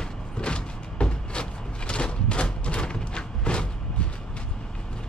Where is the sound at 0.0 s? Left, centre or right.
Left.